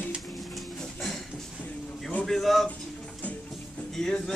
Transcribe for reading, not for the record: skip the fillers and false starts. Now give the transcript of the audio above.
He will be loved. He is.